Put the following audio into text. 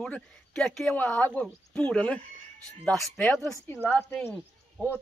Que aqui é uma água pura, né? Das pedras, e lá tem